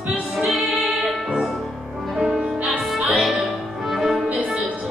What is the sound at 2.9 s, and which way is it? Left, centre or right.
Music, centre.